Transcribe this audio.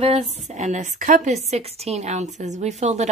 And this cup is 16 ounces. We filled it